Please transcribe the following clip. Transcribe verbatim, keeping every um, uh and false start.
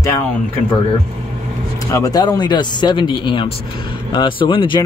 Down converter. Uh, but that only does seventy amps. Uh, so when the generator